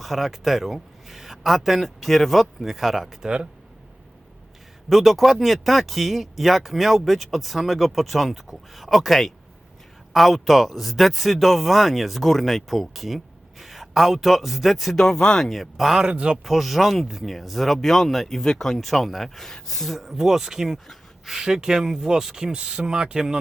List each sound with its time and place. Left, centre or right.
0.0 s speech: centre
4.9 s speech: centre
15.4 s speech: centre
16.1 s speech: right
16.4 s speech: centre
20.8 s a sound: centre
21.3 s speech: centre